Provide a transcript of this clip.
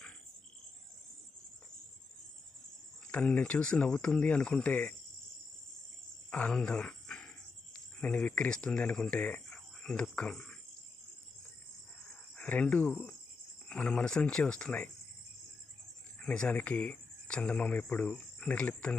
తనని చూసి నవ్వుతుంది అనుకుంటే ఆనందం, నిన్ను వెక్కిరిస్తుంది అనుకుంటే దుఃఖం. రెండు మన మనసు నుంచే వస్తున్నాయి. నిజానికి చందమామ ఎప్పుడు నిర్లిప్తంగా.